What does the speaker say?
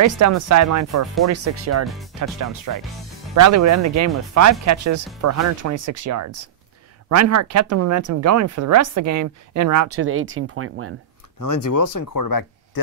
Raced down the sideline for a 46-yard touchdown strike. Bradley would end the game with 5 catches for 126 yards. Reinhardt kept the momentum going for the rest of the game en route to the 18-point win. Now, Lindsey Wilson quarterback